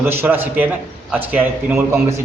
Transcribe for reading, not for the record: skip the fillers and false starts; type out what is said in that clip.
সদস্যরা সিপিএমে আজকে তৃণমূল কংগ্রেসে।